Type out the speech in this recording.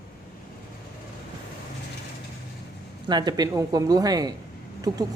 น่าจะเป็นองค์ความรู้ให้ทุกๆ